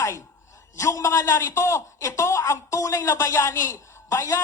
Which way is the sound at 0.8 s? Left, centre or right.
Left.